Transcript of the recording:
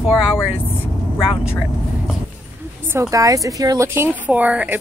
4 hours round trip. So guys, if you're looking for a